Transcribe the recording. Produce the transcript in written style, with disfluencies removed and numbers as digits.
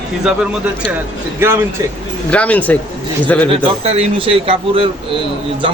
হিজাবের মধ্যে গ্রামীণ চেক। গ্রামীণ চেক হিজাবের ভিতরে। ডক্টর ইউনূস এই কাপড়ের।